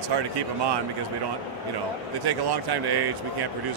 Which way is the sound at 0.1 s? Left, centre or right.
Right.